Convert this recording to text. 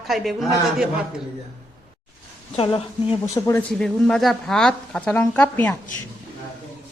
খাই বেগুন ভাজা দিয়ে ভাত। চলো নিয়ে বসে পড়েছি, বেগুন ভাজা, ভাত, কাঁচা লঙ্কা, পেঁয়াজ।